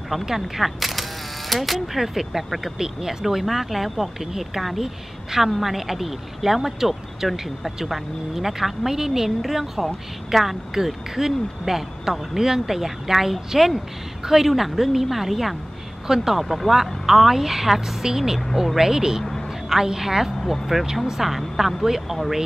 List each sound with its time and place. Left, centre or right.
0.2 s a woman's voice: centre
16.4 s speech: centre
19.2 s a sound: centre
19.7 s speech: centre